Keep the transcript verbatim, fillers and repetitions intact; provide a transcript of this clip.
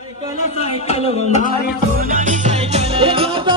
Cycle, cycle.